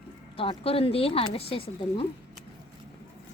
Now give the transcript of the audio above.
తోటకూర ఉంది, హార్వెస్ట్ చేసేద్దాము.